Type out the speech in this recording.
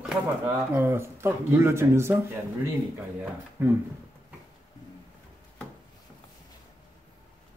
커버가 딱 눌러지면서? 예, 눌리니까 예.